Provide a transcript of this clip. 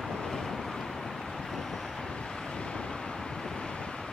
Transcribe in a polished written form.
(no speech)